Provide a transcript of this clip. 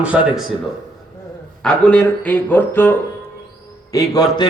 তামসা দেখছিল। আগুনের এই গর্ত, এই গর্তের।